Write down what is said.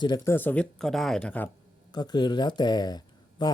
Selector Switch ก็ได้นะครับ ก็คือแล้วแต่ว่า